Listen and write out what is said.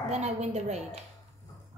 Then I win the raid.